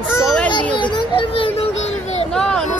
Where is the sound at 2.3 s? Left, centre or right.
Centre.